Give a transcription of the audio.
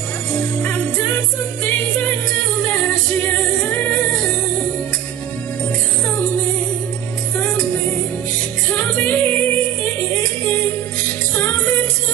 I've done some things I know that I shouldn't. Come in, come in, come in, come into.